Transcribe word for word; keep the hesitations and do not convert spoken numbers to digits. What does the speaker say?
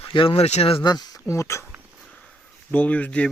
Yarınlar için en azından umut doluyuz diye.